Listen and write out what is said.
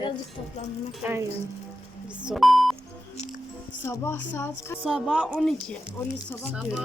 Birazcık toplanmak. Aynen. Sabah saat kaç? Sabah 12. 12 sabah diyorum.